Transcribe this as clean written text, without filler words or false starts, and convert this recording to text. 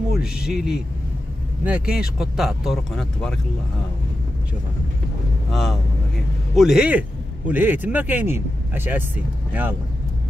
مول الجيلي، ما كاينش قطاع الطرق هنا تبارك الله. ها هو شوف، ها هو ما كاين. ولهيه تما كاينين اش عسي. يلا.